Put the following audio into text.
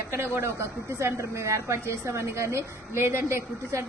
ఎక్కడ కూడా ఒక కుట్టు సెంటర్ మేము ఏర్పాటు చేసామని కానీ, లేదంటే కుట్టు సెంటర్.